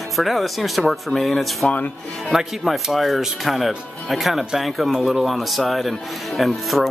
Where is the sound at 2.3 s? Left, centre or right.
Centre.